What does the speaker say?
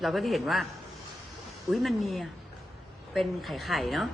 เราก็จะเห็นว่า อุ้ยมันมีเป็นไข่ไข่เนาะ